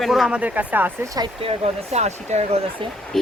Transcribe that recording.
আমাদের কাছে আছে 60 টাকা গজ আছে, 80 টাকা গজ আছে।